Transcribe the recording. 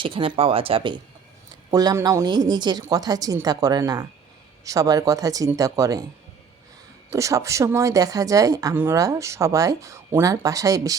সেখানে পাওয়া যাবে। বললাম না, উনি নিজের কথা চিন্তা করে না, সবার কথা চিন্তা করে। তো সব সময় দেখা যায় আমরা সবাই ওনার বাসায় বেশি।